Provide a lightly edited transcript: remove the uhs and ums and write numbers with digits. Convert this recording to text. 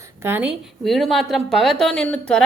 కానీ వీడు మాత్రం పగతో నిన్ను త్వర.